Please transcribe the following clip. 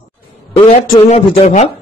এয়া ট্ৰেইনৰ ভিতৰ ভাগ।